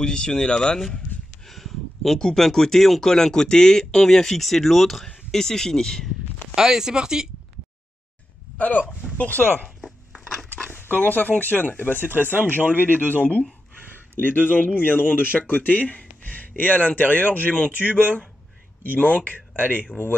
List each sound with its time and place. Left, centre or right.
0.0 s speech: centre
0.7 s speech: centre
1.5 s a sound: centre
2.1 s speech: centre
6.5 s speech: centre
8.5 s speech: left
9.8 s chopping: centre
11.0 s speech: left
12.1 s speech: right
12.9 s speech: left
14.2 s speech: left